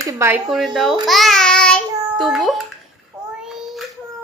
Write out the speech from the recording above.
By করে দাও। By. তবু।